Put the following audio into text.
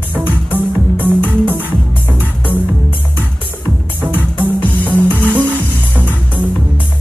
(no speech)